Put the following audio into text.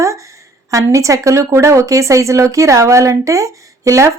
అన్ని చెక్కలు కూడా ఒకే సైజులోకి రావాలంటే ఇలా.